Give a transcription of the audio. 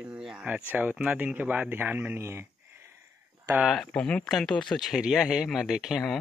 अच्छा, उतना दिन के बाद ध्यान में नहीं है। ता बहुत कन तोर सो छेरिया है, मैं देखे हूँ।